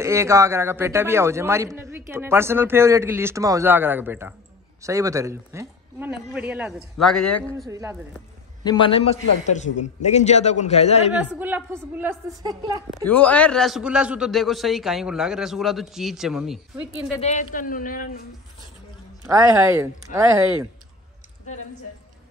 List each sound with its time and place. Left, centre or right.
0.0 s a man's voice: centre
7.5 s a man's voice: centre
8.6 s a man's voice: centre
11.1 s a man's voice: centre
13.0 s a man's voice: centre
17.2 s speech: left
19.2 s a man's voice: centre